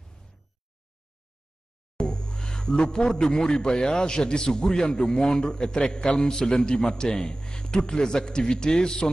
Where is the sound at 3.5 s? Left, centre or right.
Centre.